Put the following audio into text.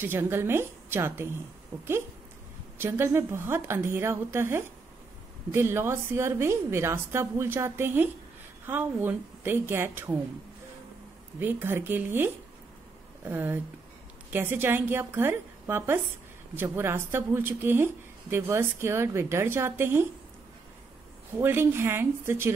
जंगल में जाते हैं। ओके, जंगल में बहुत अंधेरा होता है। They lose their way, वे रास्ता भूल जाते हैं। How would they get home, वे घर के लिए कैसे जाएंगे आप घर वापस जब वो रास्ता भूल चुके हैं। They were scared, वे डर जाते हैं। Holding hands the